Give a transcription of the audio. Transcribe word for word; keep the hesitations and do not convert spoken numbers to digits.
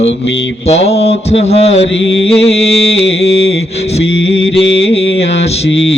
আমি পথ হারিয়ে ফিরে আসি।